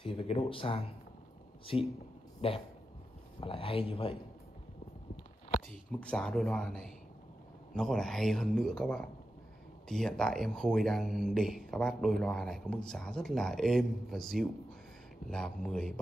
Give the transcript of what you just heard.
Thì với cái độ sang, xịn, đẹp mà lại hay như vậy thì mức giá đôi loa này nó còn là hay hơn nữa các bạn. Thì hiện tại em Khôi đang để các bác đôi loa này có mức giá rất là êm và dịu là 13.